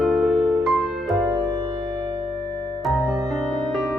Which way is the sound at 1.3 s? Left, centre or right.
Centre.